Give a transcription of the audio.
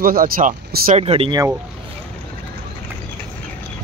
बस। अच्छा उस साइड खड़ी हैं वो।